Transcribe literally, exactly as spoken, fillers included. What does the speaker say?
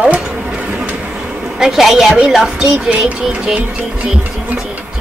Okay, yeah, we lost. G G, G G, G G, G G.